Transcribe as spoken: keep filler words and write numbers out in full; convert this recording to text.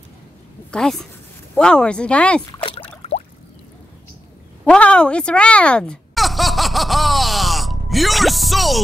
Guys, wow, where's it, guys? Wow, it's red! You're so